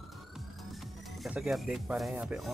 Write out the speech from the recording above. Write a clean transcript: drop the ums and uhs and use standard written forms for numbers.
जैसा कि आप देख पा रहे हैं यहाँ पे।